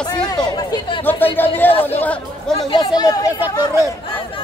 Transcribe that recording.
No tenga miedo, bueno, ya se le empieza a correr.